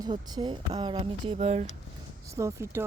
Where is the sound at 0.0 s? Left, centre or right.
Centre.